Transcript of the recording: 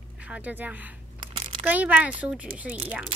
好，就这样，跟一般的书局是一样的。